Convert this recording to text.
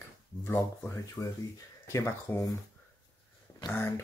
Vlog for Hutchworthy. Came back home and